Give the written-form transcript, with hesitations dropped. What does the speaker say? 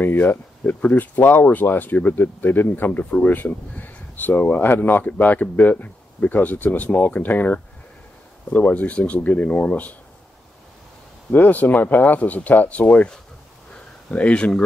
Me yet. It produced flowers last year, but they didn't come to fruition. So I had to knock it back a bit because it's in a small container. Otherwise these things will get enormous. This in my path is a tatsoi, an Asian